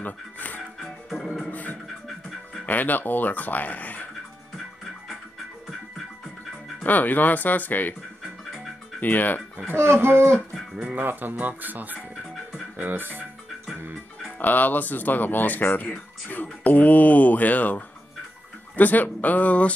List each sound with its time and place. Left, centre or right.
0.0 s speech: left
0.7 s music: centre
1.5 s beatboxing: left
2.6 s speech: left
6.8 s speech: left
9.0 s speech: left
9.9 s music: right
11.0 s speech: right
12.7 s music: right
14.4 s speech: left